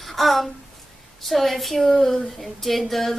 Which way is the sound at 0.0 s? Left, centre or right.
Centre.